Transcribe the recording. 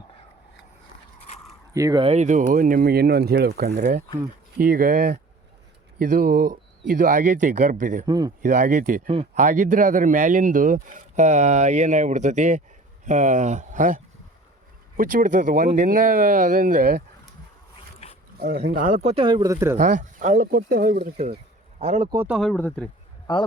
ಈಗ ಇದು ನಿಮ್ಗೆ ಇನ್ನೊಂದು ಹೇಳ್ಬೇಕಂದ್ರೆ, ಈಗ ಇದು ಇದು ಆಗೈತಿ ಗರ್ಭ, ಇದು ಇದು ಆಗೈತಿ. ಆಗಿದ್ರೆ ಅದ್ರ ಮ್ಯಾಲಿಂದು ಏನಾಗ್ಬಿಡ್ತೈತಿ, ಹಾಂ, ಹುಚ್ಚಿ ಬಿಡ್ತೈತಿ ಒಂದಿನ ಅದರಿಂದ. ಹಿಂಗೆ ಅಳ್ಕೋತೆ ಹೋಗ್ಬಿಡ್ತೈತ್ರಿ ಅದು. ಹಾಂ. ಅಳ್ಕೋತೆ ಹೋಗ್ಬಿಡ್ತೈತಿ ಅದು, ಅರಳ್ಕೋತ ಹೋಗ್ಬಿಡ್ತೈತ್ರಿ.